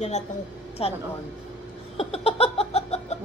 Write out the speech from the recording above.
Na tong kanon.